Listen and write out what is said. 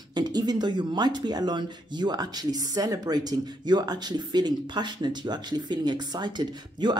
And even though you might be alone, you are actually celebrating, you're actually feeling passionate, you're actually feeling excited, you're